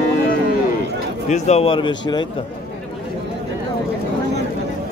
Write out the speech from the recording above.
Tezda olib borib berish kerak-da.